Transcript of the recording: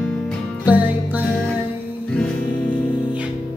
Bye bye.